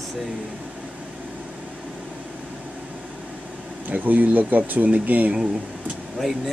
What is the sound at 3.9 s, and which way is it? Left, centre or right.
Speech, right.